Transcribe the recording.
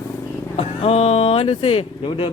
อ๋อดูสิ เดี๋ยวเดิน